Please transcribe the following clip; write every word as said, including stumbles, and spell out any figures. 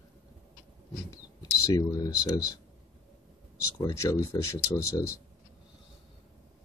Let's see what it says. Square jellyfish, that's what it says.